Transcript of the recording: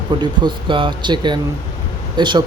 চটপটি, fuchka, chicken এসব।